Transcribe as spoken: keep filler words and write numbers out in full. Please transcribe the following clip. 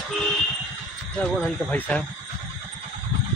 क्या बोल भाई साहब।